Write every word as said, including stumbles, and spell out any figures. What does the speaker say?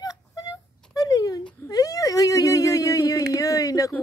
Ano? Ano yun? Ay, ay, ay, ay, ay, ay, ay, ay, ay, naku.